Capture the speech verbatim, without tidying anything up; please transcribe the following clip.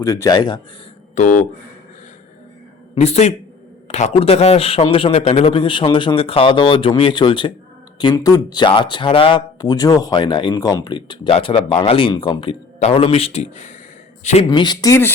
পুজোর জায়গা। তো নিশ্চয়ই ঠাকুর দেখার সঙ্গে সঙ্গে, প্যান্ডেল হপিংয়ের সঙ্গে সঙ্গে খাওয়া দাওয়া জমিয়ে চলছে। কিন্তু যা ছাড়া পুজো হয় না, ইনকমপ্লিট, যা ছাড়া বাঙালি ইনকমপ্লিট, তা হলো মিষ্টি। সেই মিষ্টির।